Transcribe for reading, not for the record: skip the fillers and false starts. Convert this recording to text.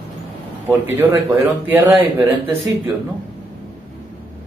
Porque ellos recogieron tierra de diferentes sitios, ¿no?